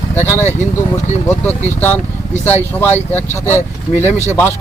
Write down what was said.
এখানে হিন্দু, মুসলিম, বৌদ্ধ, খ্রিস্টান, ইসাই সবাই একসাথে মিলেমিশে বাস।